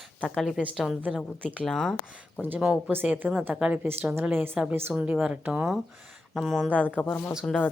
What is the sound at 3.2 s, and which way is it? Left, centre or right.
A woman's voice, right.